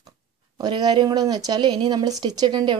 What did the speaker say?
ഒരു കാര്യം കൂടെ എന്ന് വെച്ചാൽ ഇനി നമ്മൾ സ്റ്റിച്ച് ഇടേണ്ട.